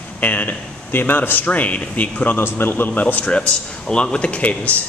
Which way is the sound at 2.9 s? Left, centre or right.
Left.